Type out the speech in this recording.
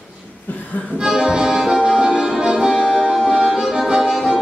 (no speech)